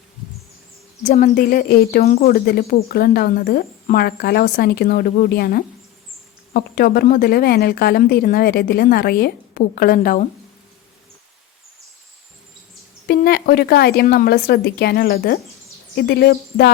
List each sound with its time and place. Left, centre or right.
1.0 s a woman's voice: left
13.1 s a woman's voice: left